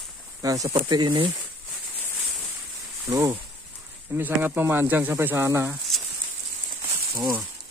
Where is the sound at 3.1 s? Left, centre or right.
Right.